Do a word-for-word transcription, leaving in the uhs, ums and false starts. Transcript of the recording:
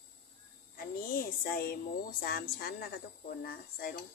อันนี้ใส่หมูสามชั้นนะคะทุกคนนะ ใส่ลง